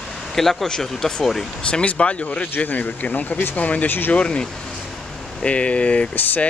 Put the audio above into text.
Che l'acqua usciva tutta fuori. Se mi sbaglio correggetemi, perché non capisco come in 10 giorni 6.